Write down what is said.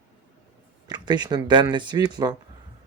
Практично денне світло.